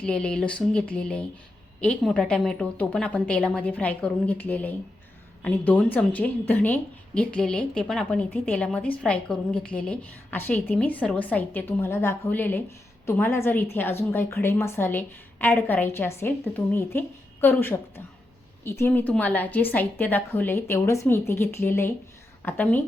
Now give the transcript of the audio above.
घेतलेले लसूण घेतलेले आहे, एक मोठा टमॅटो तो पण आपण तेलामध्ये फ्राय करून घेतलेले आहे आणि 2 चमचे धणे घेतलेले, ते पण आपण इथे तेलामध्येच फ्राय करून घेतलेले. असे इथे मी सर्व साहित्य तुम्हाला दाखवलेले. तुम्हाला जर इथे अजून काही खडे मसाले ॲड करायचे असेल तर तुम्ही इथे करू शकता. इथे मी तुम्हाला जे साहित्य दाखवले तेवढंच मी इथे घेतलेलं आहे. आता मी